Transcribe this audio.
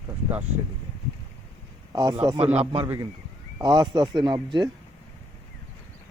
আস্তে আসছে এদিকে। আস্তে আস্তে লাফ মারবে কিন্তু। আস্তে আস্তে নামছে।